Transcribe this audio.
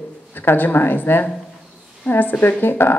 ficar demais, né? Essa daqui,